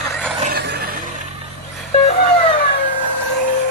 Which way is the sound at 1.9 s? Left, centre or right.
Left.